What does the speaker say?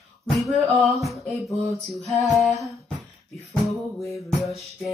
We were all able to have before a wave rushed in.